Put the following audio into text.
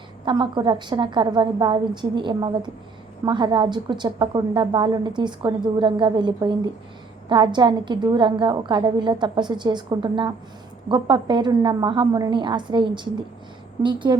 తమకు రక్షణ కరువని భావించింది హేమవతి. మహారాజుకు చెప్పకుండా బాలుణ్ణి తీసుకొని దూరంగా వెళ్ళిపోయింది. రాజ్యానికి దూరంగా ఒక అడవిలో తపస్సు చేసుకుంటున్న గొప్ప పేరున్న మహామునిని ఆశ్రయించింది. నీకేం